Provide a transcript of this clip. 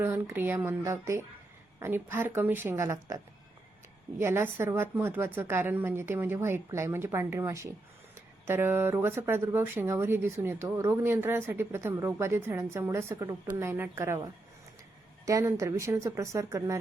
ग्रहण क्रिया मंदावते आणि फार कमी शेंगा लागतात. याला सर्वात महत्त्वाचं कारण म्हणजे ते म्हणजे व्हाईट फ्लाय, म्हणजे पांढरी माशी. तर रोगाचा प्रादुर्भाव शेंगावरही दिसून येतो. रोग नियंत्रणासाठी प्रथम रोगबाधित झाडांचा मुळासकट उपटून नायनाट करावा. त्यानंतर विषाणूचा प्रसार करणाऱ्या.